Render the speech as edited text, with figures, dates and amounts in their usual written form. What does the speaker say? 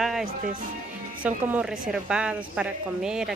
Son como reservados para comer.